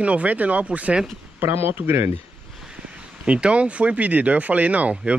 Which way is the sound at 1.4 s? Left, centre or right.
Right.